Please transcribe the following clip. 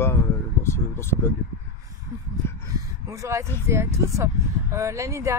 Dans ce blog. Bonjour à toutes et à tous. L'année dernière,